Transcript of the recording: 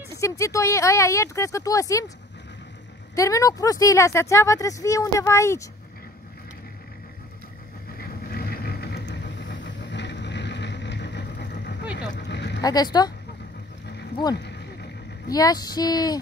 Simțit-o ăia ieri, crezi că tu o simți? Termină cu prostiile astea, țeava trebuie să fie undeva aici. Uite-o. Ai găsit-o? Bun. Ia și...